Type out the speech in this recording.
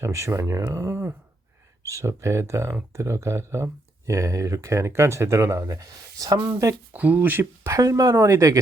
잠시만요. 그래서 배당 들어가서 예, 이렇게 하니까 제대로 나오네. 398만 원이 되겠습니다.